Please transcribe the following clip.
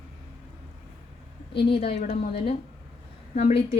ഇനി ഇതാ ഇവിടെ മുതൽ നമ്മൾ ഈ